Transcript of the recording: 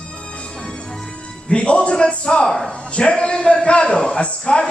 The Ultimate Star, Jennylyn Mercado as Cardi.